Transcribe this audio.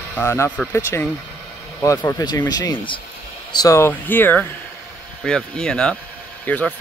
Not for pitching, but for pitching machines. So here we have Ian up. Here's our